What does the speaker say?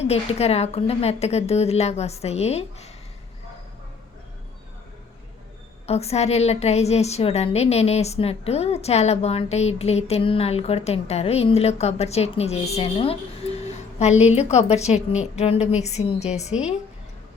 గట్టిగా రాకుండా మెత్తగా దూదిలాగా వస్తాయి. ఒకసారి ఇలా ట్రై చేసి చూడండి, నేను వేసినట్టు చాలా బాగుంటాయి. ఇడ్లీ తిన్న వాళ్ళు కూడా తింటారు. ఇందులో కొబ్బరి చట్నీ చేశాను. పల్లీలు కొబ్బరి చట్నీ రెండు మిక్సింగ్ చేసి.